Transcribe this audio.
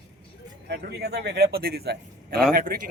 Hydraulic ह्याचा वेगळ्या पद्धतीचा आहे. हा? हायड्रोलिक.